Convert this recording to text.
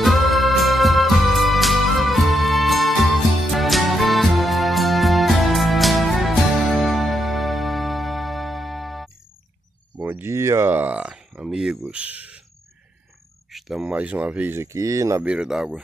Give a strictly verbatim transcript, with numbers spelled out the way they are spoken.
Bom dia, amigos. Estamos mais uma vez aqui na beira d'água.